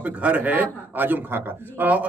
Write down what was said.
पे घर है आजम खां का।